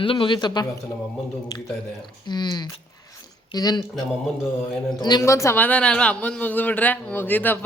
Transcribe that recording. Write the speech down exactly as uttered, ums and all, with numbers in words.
ಒಂದು ಮುಗೀತಪ್ಪ. ಇವತ್ತು ನಮ್ಮ ಅಮ್ಮಂದು ಮುಗೀತಾ ಇದೆ. ಹ್ಮ್ ಈಗ ನಮ್ಮ ಅಮ್ಮಂದು ಏನೇನು ನಿಮ್ಗೊಂದು ಸಮಾಧಾನ ಅಲ್ವಾ, ಅಮ್ಮನ್ ಮುಗ್ದು ಬಿಟ್ರೆ ಮುಗೀತಪ್ಪ.